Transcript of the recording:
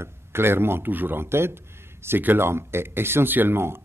Clairement toujours en tête, c'est que l'homme est essentiellement